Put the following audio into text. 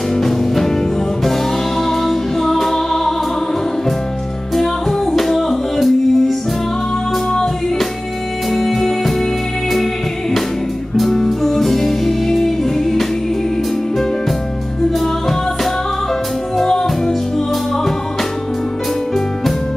那光环了我的笑意，不停地打在我窗。